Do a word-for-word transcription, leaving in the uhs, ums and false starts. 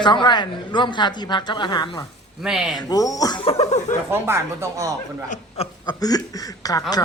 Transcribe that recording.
สองร้อยร่วมค่าที่พักกับอาหารว่ะ แม่น โอ้ เจ้าของบ้านบ่ต้องออกเพิ่นว่า คัก.